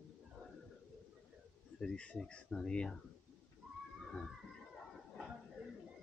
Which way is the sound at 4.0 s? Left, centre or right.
Centre.